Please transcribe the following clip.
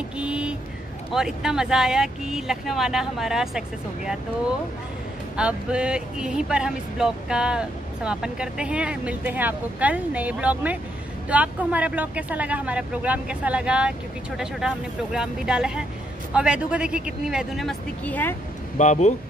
कि और इतना मज़ा आया कि लखनऊ आना हमारा सक्सेस हो गया। तो अब यहीं पर हम इस ब्लॉग का समापन करते हैं। मिलते हैं आपको कल नए ब्लॉग में। तो आपको हमारा ब्लॉग कैसा लगा, हमारा प्रोग्राम कैसा लगा, क्योंकि छोटा-छोटा हमने प्रोग्राम भी डाला है। और वैदू को देखिए कितनी वैदू ने मस्ती की है। बाबू।